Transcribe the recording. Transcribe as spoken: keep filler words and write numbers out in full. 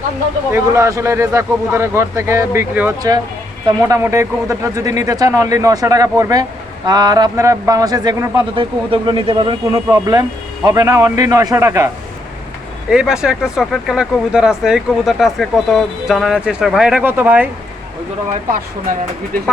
এগুলো আসলে রেজা কবুতরের ঘর থেকে বিক্রি হচ্ছে। তা মোটামুটি এই কবুতরটা যদি নিতে চান অনলি নশো টাকা পড়বে। আর আপনারা বাংলাদেশের যে কোনো প্রান্ত থেকে কবুতরগুলো নিতে পারবেন, কোনো প্রবলেম হবে না, অনলি নয়শো টাকা। এই পাশে একটা চকলেট কালার কবুতর আছে, এই কবুতরটা আজকে কত জানানোর চেষ্টা। ভাই এটা কত ভাই? ওই জোড়া ভাই পাঁচশো নেন, বিদেশি।